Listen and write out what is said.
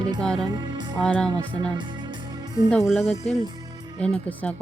அதிகாரம் 6ஆம் வசனம். இந்த உலகத்தில் எனக்கு.